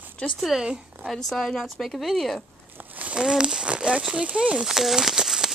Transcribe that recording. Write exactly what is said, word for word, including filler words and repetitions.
Just today, I decided not to make a video, and it actually came, so.